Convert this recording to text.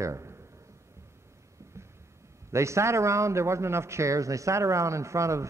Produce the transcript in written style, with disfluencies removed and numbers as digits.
They sat around, there wasn't enough chairs, and they sat around in front of